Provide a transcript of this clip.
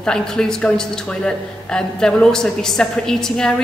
That includes going to the toilet. There will also be separate eating areas.